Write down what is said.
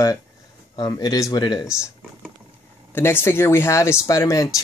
But it is what it is. The next figure we have is Spider-Man